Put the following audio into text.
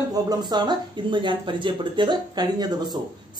Problems ആണ് ഇന്ന് ഞാൻ പരിചയപ്പെടുത്തിയത് കഴിഞ്ഞ ദിവസവും.